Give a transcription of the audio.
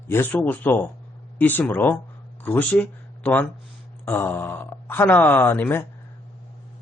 예수 그리스도이심으로 그것이 또한 하나님의.